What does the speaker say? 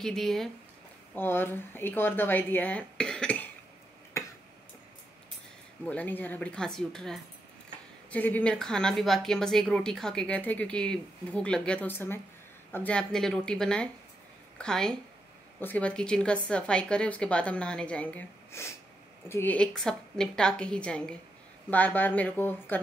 की दी है और एक और दवाई दिया है। बोला नहीं जा रहा, बड़ी खांसी उठ रहा है। चलिए अभी मेरा खाना भी बाकी है, बस एक रोटी खा के गए थे क्योंकि भूख लग गया था उस समय। अब जाए अपने लिए रोटी बनाएं, खाएं, उसके बाद किचन का सफाई करें, उसके बाद हम नहाने जाएंगे, क्योंकि एक सब निपटा के ही जाएंगे। बार बार मेरे को करना।